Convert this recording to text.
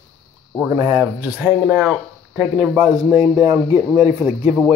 We're going to have just hanging out, taking everybody's name down, getting ready for the giveaway.